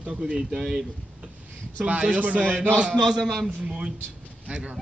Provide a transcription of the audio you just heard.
Toco o dia inteiro. Somos dois Pá, eu sei, paneleiros. Nós amamos muito. I don't.